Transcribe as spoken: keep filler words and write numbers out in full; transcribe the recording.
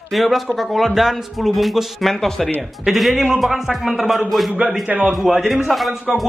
lima belas Coca-Cola, dan sepuluh bungkus Mentos tadinya. Ya, jadi ini merupakan segmen terbaru gue juga di channel gue. Jadi misal kalian suka gue